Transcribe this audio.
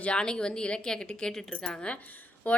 ஜானகி வந்து இலக்கியா கிட்ட கேட்டுட்டு இருக்காங்க.